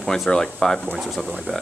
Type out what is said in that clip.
Points are like 5 points or something like that.